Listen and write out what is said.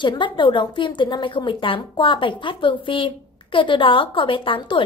Chấn bắt đầu đóng phim từ năm 2018 qua Bạch Phát Vương Phi. Kể từ đó, cậu bé 8 tuổi.